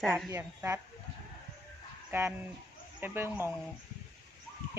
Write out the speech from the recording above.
จ้ะ การเลี้ยงสัตว์ การไปเบิ่งหม้อง